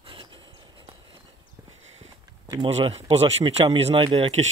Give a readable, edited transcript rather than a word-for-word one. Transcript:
Tu może poza śmieciami znajdę jakieś